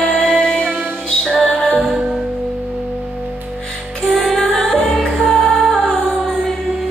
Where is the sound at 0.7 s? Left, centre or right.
Right.